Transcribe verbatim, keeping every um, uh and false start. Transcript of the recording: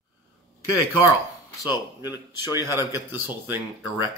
Okay, Carl. So I'm gonna show you how to get this whole thing erected.